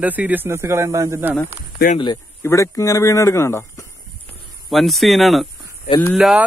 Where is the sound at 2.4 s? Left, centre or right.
Left.